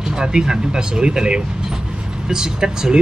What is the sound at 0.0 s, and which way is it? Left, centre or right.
Speech, centre.